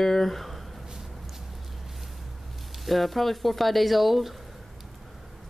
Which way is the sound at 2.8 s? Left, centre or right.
Centre.